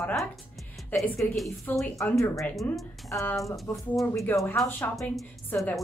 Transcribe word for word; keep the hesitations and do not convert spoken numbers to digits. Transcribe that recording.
Product that is gonna get you fully underwritten um, before we go house shopping so that